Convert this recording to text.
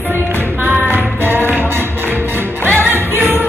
See my gal. Well, if you